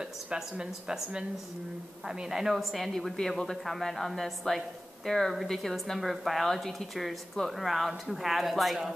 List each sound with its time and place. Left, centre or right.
0.3 s speech: centre